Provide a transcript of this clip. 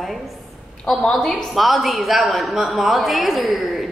Oh, Maldives? Maldives, that one. Maldives or